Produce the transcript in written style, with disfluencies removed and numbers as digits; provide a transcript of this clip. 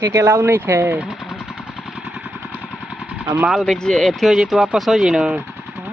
के अलाउ नहीं है। आ माल एथी हो जी तो वापस हो जी ना।